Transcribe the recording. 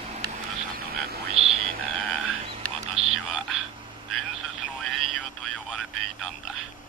ふるさとが恋しいな。私は伝説の英雄と呼ばれていたんだ。